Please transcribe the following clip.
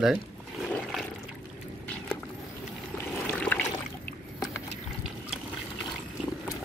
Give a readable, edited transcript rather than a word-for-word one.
Đấy.